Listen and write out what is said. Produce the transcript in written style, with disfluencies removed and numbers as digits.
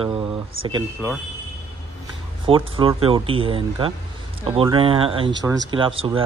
Second floor, fourth floor पे OT है इनका। और बोल रहे हैं इंश्योरेंस के लिए आप सुबह।